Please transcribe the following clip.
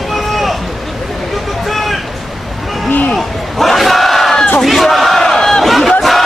이 정부의 이것.